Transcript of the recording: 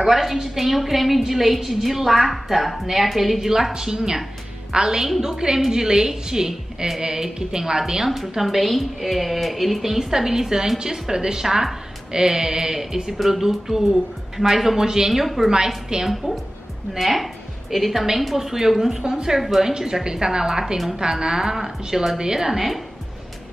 Agora a gente tem o creme de leite de lata, né? Aquele de latinha. Além do creme de leite que tem lá dentro, também ele tem estabilizantes para deixar esse produto mais homogêneo por mais tempo, né? Ele também possui alguns conservantes, já que ele tá na lata e não tá na geladeira, né?